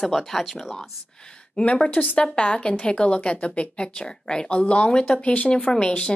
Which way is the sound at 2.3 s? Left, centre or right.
Left.